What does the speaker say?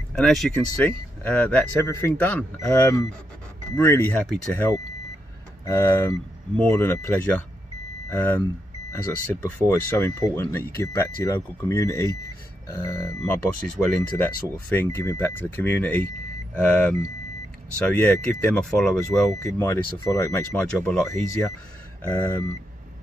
And as you can see, that's everything done. Really happy to help. More than a pleasure. As I said before, it's so important that you give back to your local community. My boss is well into that sort of thing, giving back to the community. So yeah, give them a follow as well. Give Midas a follow. It makes my job a lot easier.